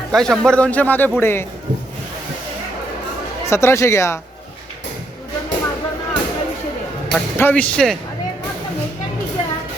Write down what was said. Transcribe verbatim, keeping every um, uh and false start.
काय शंभर दोनशे मागे पुढे. सतराशे घ्या. अठ्ठावीसशे.